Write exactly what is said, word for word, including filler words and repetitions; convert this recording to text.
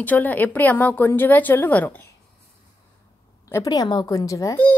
சொல்லு, எப்படி அம்மாவை கொஞ்சுவ சொல்லு வரும். எப்படி அம்மாவை கொஞ்சுவ?